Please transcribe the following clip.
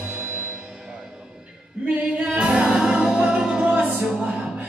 Меня подруга бросила.